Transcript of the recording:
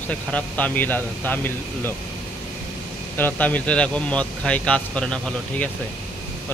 খারাপ তামিল লোক। তারা তামিলটা এরকম মদ খায়, কাজ করে না ভালো, ঠিক আছে।